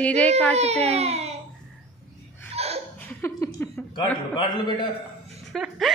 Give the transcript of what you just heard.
धीरे काटते हैं। काट लो, काट लो बेटा।